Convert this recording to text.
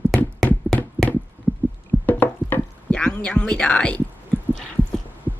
ยังไม่ได้